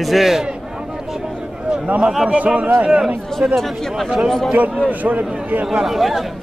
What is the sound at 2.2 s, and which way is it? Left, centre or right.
Speech, right.